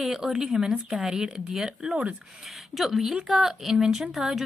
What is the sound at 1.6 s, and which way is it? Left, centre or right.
Speech, right.